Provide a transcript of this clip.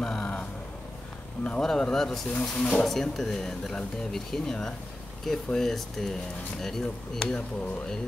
Una hora, ¿verdad? Recibimos una paciente de la aldea Virginia, ¿verdad? Que fue herida.